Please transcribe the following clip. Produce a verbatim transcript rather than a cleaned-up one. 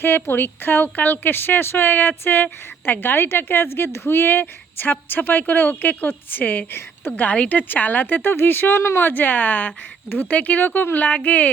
পরীক্ষাও কালকে শেষ হয়ে গেছে, তাই গাড়িটাকে আজকে ধুয়ে ছাপছাপাই করে ওকে করছে। তো গাড়িটা চালাতে তো ভীষণ মজা, ধুতে কীরকম লাগে।